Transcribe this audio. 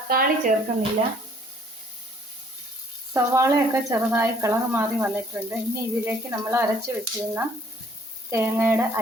തക്കാളി ചേർക്കുന്നില്ല. സവാളയൊക്കെ ചെറുതായി കളർ മാറി വന്നിട്ടുണ്ട്. ഇനി ഇതിലേക്ക് നമ്മൾ അരച്ച് വെച്ചിരുന്ന തേങ്ങയുടെ